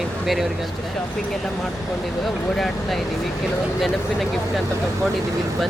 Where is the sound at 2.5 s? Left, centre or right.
Centre.